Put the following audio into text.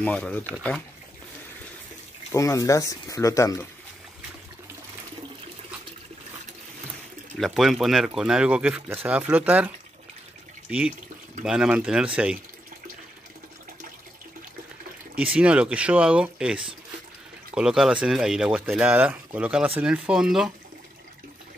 Vamos a agarrar otra acá. Pónganlas flotando. Las pueden poner con algo que las haga flotar y van a mantenerse ahí. Y si no, lo que yo hago es colocarlas en el, ahí el agua está helada, colocarlas en el fondo.